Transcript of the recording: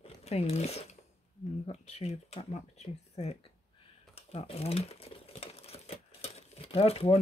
things. That might be too thick. That one. That one.